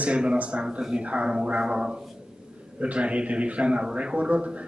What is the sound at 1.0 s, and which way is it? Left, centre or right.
A man's voice, right.